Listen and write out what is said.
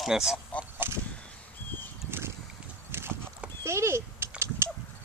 Sadie.